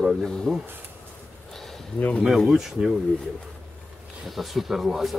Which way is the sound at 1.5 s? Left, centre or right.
Centre.